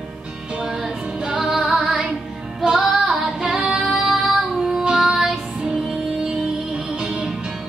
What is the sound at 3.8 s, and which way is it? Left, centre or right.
Music, centre.